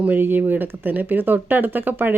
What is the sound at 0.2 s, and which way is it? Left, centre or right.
Speech, right.